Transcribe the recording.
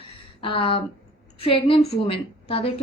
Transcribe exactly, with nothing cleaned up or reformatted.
Pregnant women, তাদেরকে।